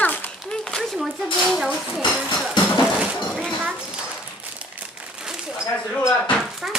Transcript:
为什么这边有写那个？开始录了。